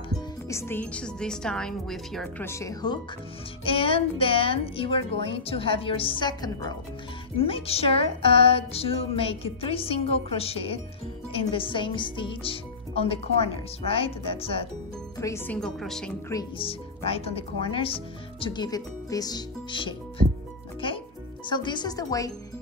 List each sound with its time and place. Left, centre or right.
0.1 s speech: centre
15.1 s speech: centre
16.3 s speech: centre
21.5 s speech: centre